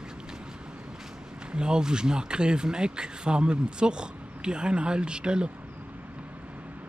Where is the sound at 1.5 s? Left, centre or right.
Right.